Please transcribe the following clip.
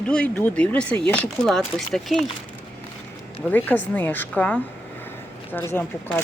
Йду, йду, дивлюся, є шоколад ось такий. Велика знижка. Зараз я вам покажу.